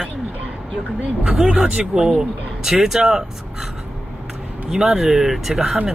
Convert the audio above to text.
그걸 가지고 제자, 이 말을 제가 하면.